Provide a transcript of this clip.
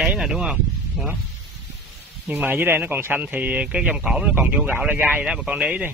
Cháy nè đúng không? Đó. Nhưng mà dưới đây nó còn xanh thì cái dòng cổ nó còn vô gạo là gai đó, bà con để ý đi.